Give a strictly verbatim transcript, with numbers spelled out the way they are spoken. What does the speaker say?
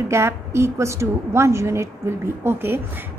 Gap equals to one unit will be okay.